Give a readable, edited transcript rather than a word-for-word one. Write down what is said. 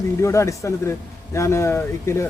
വീഡിയോയുടെ അടിസ്ഥാനത്തിൽ ഞാൻ ഇക്കയിൽ.